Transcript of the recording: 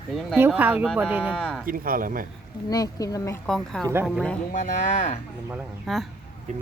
เป็นยังไง หิวข้าวอยู่บ่เดี๋ยวนี้ กินข้าวแล้วแม่ นี่กินแล้วไหมกองข้าว กินแล้ว ของแม่ ลุงมานา กินมาแล้ว ฮะ กิน